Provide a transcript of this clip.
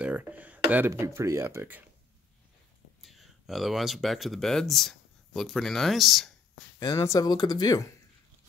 There. That'd be pretty epic. Otherwise, we're back to the beds. Look pretty nice. And let's have a look at the view.